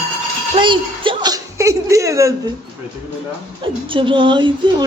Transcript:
Plate ഇത് ഏതത്? അച്ഛടാ, ഇത്.